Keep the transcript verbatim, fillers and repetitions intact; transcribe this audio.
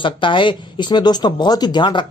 सकता है। इसमें दोस्तों बहुत ही ध्यान रखना।